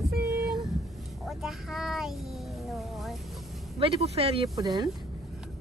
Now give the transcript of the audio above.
Och det här är något. Vad är det på färg på den?